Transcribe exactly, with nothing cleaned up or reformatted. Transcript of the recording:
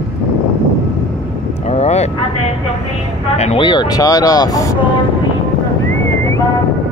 All right. And we are tied off.